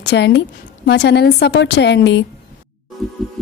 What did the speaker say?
చేయండి, మా ఛానల్ని సపోర్ట్ చేయండి.